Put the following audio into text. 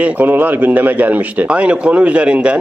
Konular gündeme gelmişti. Aynı konu üzerinden.